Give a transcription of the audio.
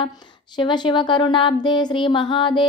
Shiva Shiva కరుణాబ్దే Shri Mahadeva.